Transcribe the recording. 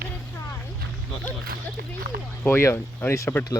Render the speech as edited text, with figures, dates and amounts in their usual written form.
പോയി അവൻ ഇഷ്ടപ്പെട്ടില്ല.